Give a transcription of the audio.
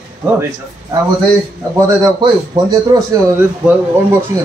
हो। अब चाहिँ बधाई त खोइ फोन त्यत्रो अनबक्सिङ।